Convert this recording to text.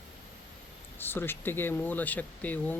ಸೃಷ್ಟಿಗೆ ಮೂಲ ಶಕ್ತಿ.